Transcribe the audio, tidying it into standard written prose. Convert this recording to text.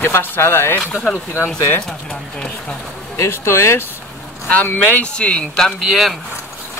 Qué pasada, ¿eh? Esto es alucinante, ¿eh? Es alucinante esto. Esto es amazing también.